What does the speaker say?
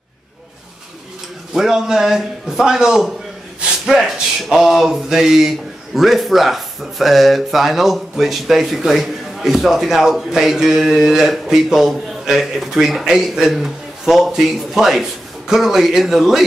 We're on the final stretch of the Riff Raff final, which basically is sorting out pages, people between 8th and 14th place. Currently in the lead.